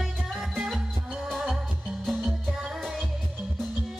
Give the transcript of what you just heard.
เดินน้ำตา หัวใจ